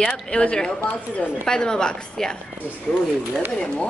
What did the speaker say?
Yep, it was by the mailboxes or by the mailbox, yeah. The school, he's living it more.